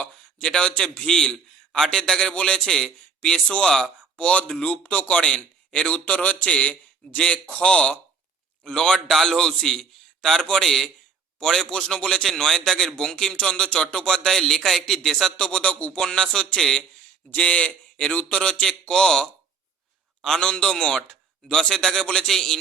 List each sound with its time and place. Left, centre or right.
0.4 s a man's voice: left
1.0 s a sound: centre
1.9 s a man's voice: centre
4.2 s a man's voice: left
5.9 s a man's voice: left; by 15.3 s centre
15.4 s a man's voice: left
17.3 s a man's voice: left
18.6 s a man's voice: centre
21.7 s a man's voice: centre